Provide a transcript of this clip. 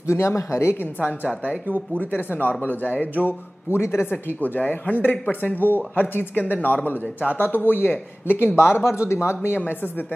दुनिया में हर एक इंसान चाहता है कि वो पूरी तरह से नॉर्मल हो जाए, जो पूरी तरह से ठीक हो जाए, 100% वो हर चीज़ के अंदर नॉर्मल हो जाए। चाहता तो वो ये है, लेकिन बार बार जो दिमाग में ये मैसेज देते हैं।